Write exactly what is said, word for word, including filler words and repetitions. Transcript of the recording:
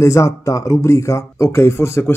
L'esatta rubrica. Ok, forse questo.